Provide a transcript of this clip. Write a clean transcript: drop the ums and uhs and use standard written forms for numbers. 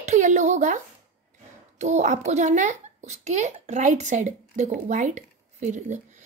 Yellow होगा तो आपको जाना है उसके राइट साइड, देखो वाइट फिर।